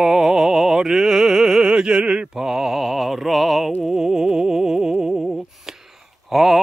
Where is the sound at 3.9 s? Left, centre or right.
Centre.